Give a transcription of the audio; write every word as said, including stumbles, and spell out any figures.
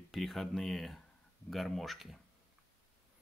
Переходные гармошки.